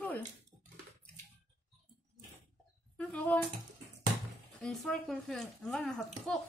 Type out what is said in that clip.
Roll. In-fry ko siya. Ang gana hot cook.